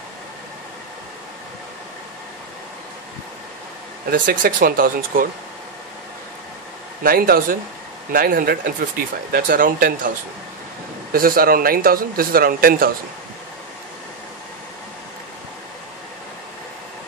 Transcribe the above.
And the 6x1000 scored 9,955. That's around 10,000. This is around 9,000. This is around 10,000.